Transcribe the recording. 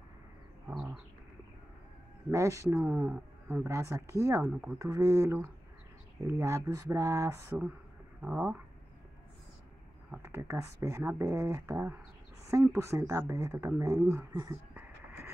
Ó. Mexe no braço aqui, ó, no cotovelo. Ele abre os braços, ó. Ó, fica com as pernas abertas, 100% aberta também.